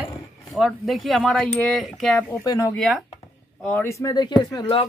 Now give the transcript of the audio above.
और देखिए हमारा ये कैप ओपन हो गया और इसमें देखिए इसमें लॉक।